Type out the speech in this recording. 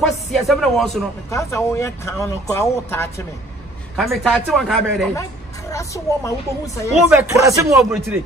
Kwasi asɛm na wɔ so no. Ka sɛ woyɛ kan no koraa wo taakye me. Ka me taakye wɔn ka bɛyɛ dɛ. Ɔmɛkra so wɔ ma wobɛhu sɛ yɛ. Wobɛkra se mu aburokyire.